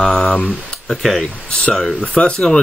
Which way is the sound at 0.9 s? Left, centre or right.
Centre.